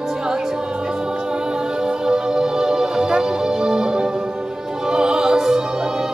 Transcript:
Да.